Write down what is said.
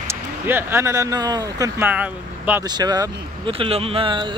يا أنا لأنه كنت مع بعض الشباب قلت لهم.